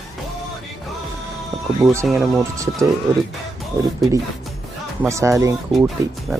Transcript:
കുബൂസ് ഇങ്ങനെ മുറിച്ചിട്ട് ഒരു പിടി മസാലയും കൂട്ടി.